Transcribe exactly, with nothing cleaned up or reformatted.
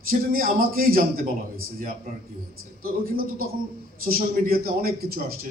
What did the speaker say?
সেটা নিয়ে আমাকেই জানতে বলা হয়েছে যে আপনার কি হয়েছে। তো ওইখানে তো তখন সোশ্যাল মিডিয়াতে অনেক কিছু আসছে।